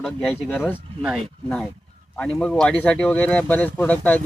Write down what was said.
Product घ्यायची गरज नाही. नाही. आणि मग वाढीसाठी वगैरे बरेच प्रोडक्ट आहेत.